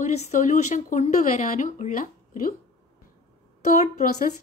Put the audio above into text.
ഒരു സൊല്യൂഷൻ കൊണ്ടുവരാനും ഉള്ള ഒരു തോട്ട് പ്രോസസ്സ്.